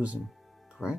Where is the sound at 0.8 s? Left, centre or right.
Centre.